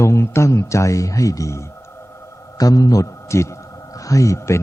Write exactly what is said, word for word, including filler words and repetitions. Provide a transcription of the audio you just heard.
จงตั้งใจให้ดี กำหนดจิตให้เป็น